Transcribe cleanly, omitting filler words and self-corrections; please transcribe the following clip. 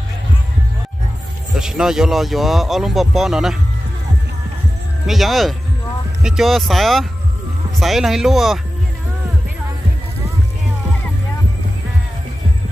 Nó vô lo vô ở luôn bao bao nó nè. Mấy giờ ơi, mấy cho xài á, xài là lúa.